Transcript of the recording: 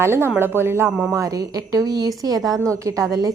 എന്നാലും നമ്മളെ പോലെയുള്ള അമ്മമാർ ഏറ്റവും ഈസി ഏതാന്ന് നോക്കിയിട്ട് അതല്ലേ.